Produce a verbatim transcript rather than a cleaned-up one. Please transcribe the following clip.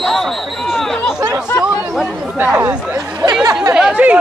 What are you doing?